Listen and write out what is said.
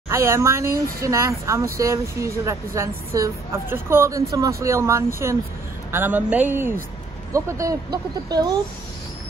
Hiya, my name's Jeanette. I'm a service user representative. I've just called into Mossley Hill Mansion and I'm amazed. Look at the build.